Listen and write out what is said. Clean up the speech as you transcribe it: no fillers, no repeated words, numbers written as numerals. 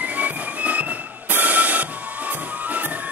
(no speech)